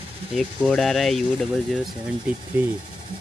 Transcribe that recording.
एक कोड आ रहा है U0073।